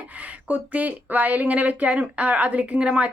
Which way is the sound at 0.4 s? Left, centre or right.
Right.